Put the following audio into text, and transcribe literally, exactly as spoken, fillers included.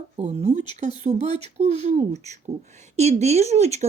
Онучка собачку Жучку. Іди, Жучка,